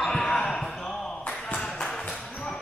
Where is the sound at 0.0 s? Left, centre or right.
Centre.